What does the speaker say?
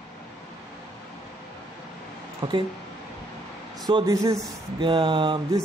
Okay, so this is this.